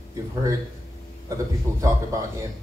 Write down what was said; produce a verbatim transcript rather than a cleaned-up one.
You've heard other people talk about him.